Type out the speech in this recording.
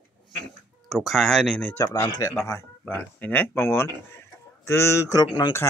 គ្រប់ខែហើយនេះចាប់ដើមធ្លាក់ដោះហើយបាទឃើញទេបងប្អូនគឺគ្រប់នឹងខែ។